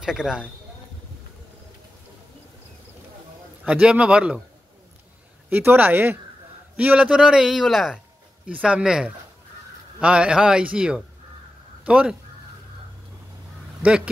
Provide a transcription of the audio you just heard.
फेंक रहा है। और जेब में भर लो। ये तोरा, ये वाला तोरा रे, ये वाला ये सामने है। हाँ हाँ इसी हो तोर देख के।